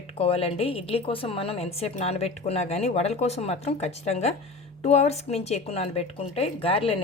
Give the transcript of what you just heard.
పెట్టుకోవాలండి. ఇడ్లీ కోసం మనం ఎంతసేపు నానబెట్టుకున్నా కానీ వడల కోసం మాత్రం ఖచ్చితంగా 2 అవర్స్కి మించి ఎక్కువ నానబెట్టుకుంటే గారెలు.